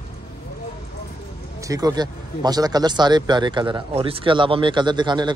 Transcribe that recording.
ठीक हो गया माशाल्लाह, कलर सारे प्यारे कलर हैं। और इसके अलावा मैं कलर दिखाने लगा।